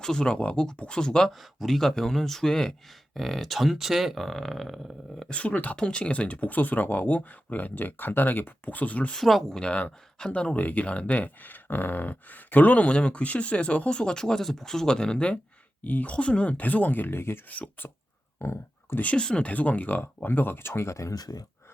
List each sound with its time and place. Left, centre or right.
0.0 s speech: centre
1.3 s speech: centre
3.2 s speech: centre
5.3 s speech: left
9.1 s speech: centre
9.6 s speech: centre
15.8 s speech: left
17.5 s speech: left
18.3 s a sound: left
19.1 s speech: centre
19.5 s speech: left